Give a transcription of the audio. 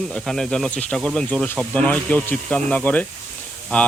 এখানে যেন চেষ্টা করবেন জোরে শব্দ না হয়, কেউ চিৎকার না করে। আর